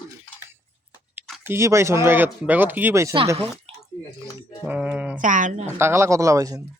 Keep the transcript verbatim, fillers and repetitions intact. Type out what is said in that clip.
কি কি পাইছেন ব্যাগত? ব্যাগত কি কি পাইছেন দেখো। উম, চাল। টাকালা কতলা পাইছেন?